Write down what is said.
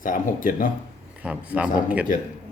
367เนาะ ครับ367